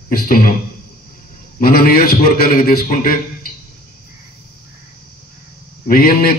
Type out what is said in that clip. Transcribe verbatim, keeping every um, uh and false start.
ఇస్తున్నాం. మన నియోజకవర్గానికి తీసుకుంటే వెయ్యిన్ని.